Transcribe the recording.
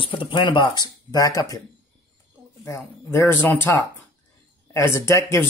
Let's put the PlanterBox back up here. Now, there's it on top. As the deck gives